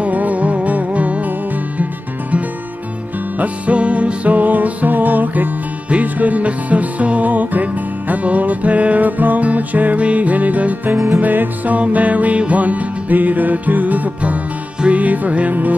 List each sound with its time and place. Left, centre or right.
0.0 s music: right
3.3 s music: right